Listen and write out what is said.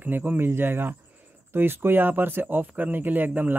देखने को मिल जाएगा। तो इसको यहाँ पर से ऑफ करने के लिए एकदम।